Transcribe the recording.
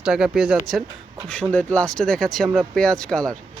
টাকা পেয়ে যাচ্ছেন। খুব সুন্দর। লাস্টে দেখাচ্ছি আমরা পেঁয়াজ কালার।